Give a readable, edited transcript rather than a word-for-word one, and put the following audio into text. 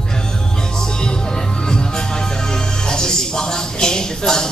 I just wanna get.